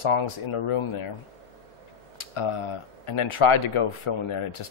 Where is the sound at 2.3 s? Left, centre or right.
Left.